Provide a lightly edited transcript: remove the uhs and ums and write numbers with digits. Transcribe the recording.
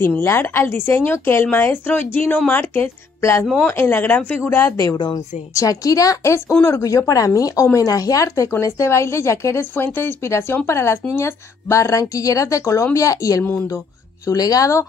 Similar al diseño que el maestro Gino Márquez plasmó en la gran figura de bronce. Shakira, es un orgullo para mí homenajearte con este baile, ya que eres fuente de inspiración para las niñas barranquilleras de Colombia y el mundo. Su legado